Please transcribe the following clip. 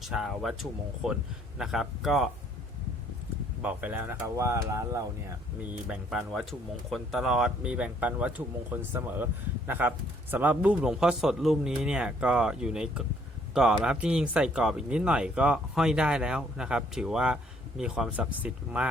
ชาวัตถุมงคลนะครับ ก็ บอกไปแล้วนะครับว่าร้านเราเนี่ยมีแบ่งปันวัตถุมงคลตลอด มีแบ่งปันวัตถุมงคลเสมอนะครับสำหรับรูปหลวงพ่อสดรูปนี้เนี่ยก็อยู่ใน กรอบนะครับจริงๆใส่กรอบอีกนิดหน่อยก็ห้อยได้แล้วนะครับ ถือว่ามีความศักดิ์สิทธิ์มาก